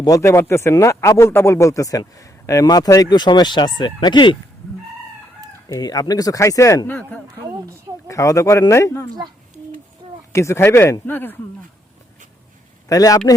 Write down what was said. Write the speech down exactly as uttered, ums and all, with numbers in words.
বলতে পারতেছেন না, আবল তাবল বলতেছেন, এ, মাথায় একটু সমস্যা আছে নাকি? এই আপনি কিছু খাইছেন? খাওয়া দাওয়া করেন নাই? কিছু খাইবেন? তাহলে আপনি।